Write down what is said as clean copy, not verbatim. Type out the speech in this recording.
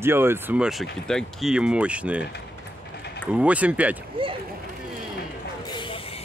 Делает смешики такие мощные. 8-5.